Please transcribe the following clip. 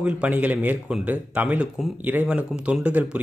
பணிகளை மேற்கொண்டு தமிழுக்கும் இறைவனுக்கும் தொண்டுகள்.